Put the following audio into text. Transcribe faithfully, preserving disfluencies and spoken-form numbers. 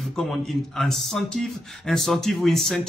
Comme on dit, incentive, incentive ou incentive.